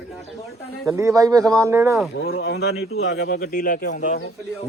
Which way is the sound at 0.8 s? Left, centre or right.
Centre.